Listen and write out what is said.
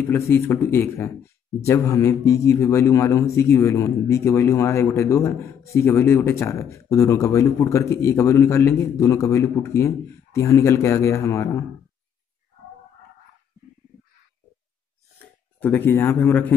Plus C equal to 1 है। जब हमें बी की भी वैल्यू मालूम है, सी की वैल्यू मालूम है, बी के वैल्यू हमारा 1/2 है, सी के वैल्यू 1/4 है, तो दोनों का वैल्यू पुट करके ए का वैल्यू निकाल लेंगे। दोनों का वैल्यू पुट किए तो यहाँ निकल के आ गया हमारा। तो देखिए यहाँ पे हम रखेंगे।